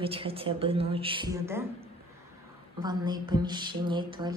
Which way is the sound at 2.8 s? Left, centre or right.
Centre.